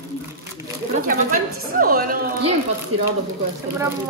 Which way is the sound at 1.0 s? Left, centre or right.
Right.